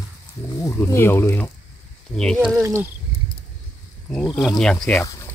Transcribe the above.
โอ้ รุ่นเดียวเลยเนาะ ใหญ่ เดียวเลยนี่ โอ้ กำลังย่างแซ่บ